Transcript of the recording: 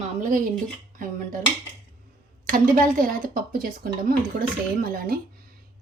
మామూలుగా ఎండు ఏమంటారు కందిబ్యాలతో ఎలా అయితే పప్పు చేసుకుంటామో ఇది కూడా సేమ్ అలానే.